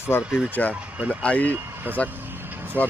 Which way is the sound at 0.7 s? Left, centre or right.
Right.